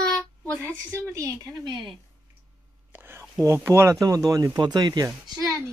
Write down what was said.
我才吃这么点，看到没？我剥了这么多，你剥这一点。是啊，你。